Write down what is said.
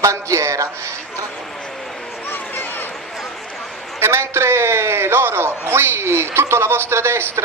Bandiera. E mentre loro qui, tutto alla vostra destra,